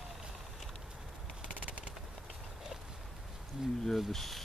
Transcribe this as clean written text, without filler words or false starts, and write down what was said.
These are the